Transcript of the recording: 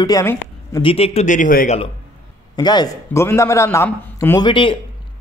আমি দিতে একটু দেরি হয়ে গেল। গাইজ, গোবিন্দা মেরা নাম মুভিটি।